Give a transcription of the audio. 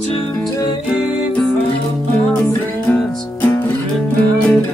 Today, found my friends.